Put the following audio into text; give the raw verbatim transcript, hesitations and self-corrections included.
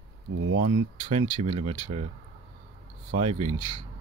one twenty millimeter five inch.